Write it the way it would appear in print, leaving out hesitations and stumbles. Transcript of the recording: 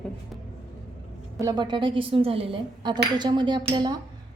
आपला बटाटा किसून झालेला आहे. आता त्याच्यामध्ये आपल्याला